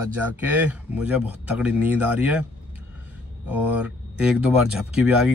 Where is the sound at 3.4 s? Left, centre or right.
Centre.